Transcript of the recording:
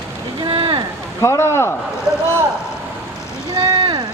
유진아. 가라. 유진아.